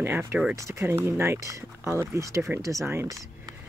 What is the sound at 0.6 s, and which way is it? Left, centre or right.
Speech, right.